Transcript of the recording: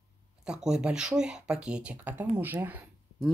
Такой большой пакетик, а там уже.